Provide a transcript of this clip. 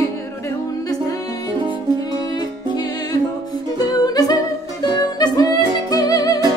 Quiero de un desdén que quiero, de un desdén, de un desdén que.